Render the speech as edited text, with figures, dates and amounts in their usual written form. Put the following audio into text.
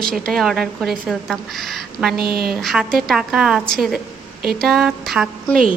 সেটাই অর্ডার করে ফেলতাম। মানে হাতে টাকা আছে এটা থাকলেই।